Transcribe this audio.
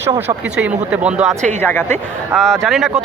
সহ সবকিছু এই মুহূর্তে বন্ধ আছে এই জায়গাতে। জানি না কত।